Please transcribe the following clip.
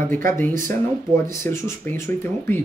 decadência não pode ser suspenso ou interrompido.